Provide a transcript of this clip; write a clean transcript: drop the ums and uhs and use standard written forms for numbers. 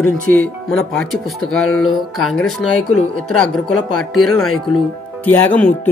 గురించి మన పాఠ్య పుస్తకాలలో కాంగ్రెస్ నాయకులు, ఇతర అగ్రకుల పార్టీల నాయకులు, త్యాగమూర్తులు.